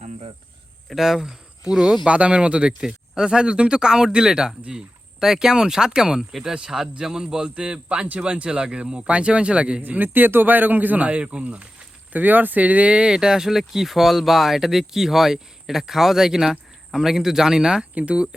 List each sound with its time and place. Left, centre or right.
0.9 s speech: centre
2.0 s a man's voice: right
9.8 s speech: right
12.1 s speech: right; by 17.8 s centre
17.9 s a man's voice: right